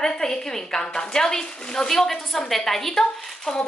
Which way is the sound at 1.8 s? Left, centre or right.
Centre.